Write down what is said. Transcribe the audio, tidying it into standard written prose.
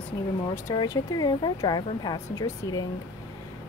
And even more storage at the rear of our driver and passenger seating.